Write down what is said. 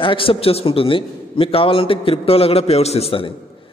Accept చేసుకుంటుంది. మీకు కావాలంటే క్రిప్టోలో కూడా పేఅవుట్స్ ఇస్తుంది.